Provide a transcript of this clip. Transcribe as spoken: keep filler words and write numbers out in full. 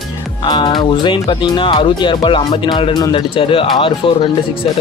உசைன் பார்த்தீங்கன்னா அறுபத்தி ஆறு பால் ஐம்பத்தி நாலு ரன் வந்து அடித்தார். ஆறு ஃபோர் ரெண்டு சிக்ஸர்.